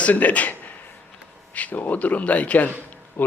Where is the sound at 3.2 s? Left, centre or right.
Left.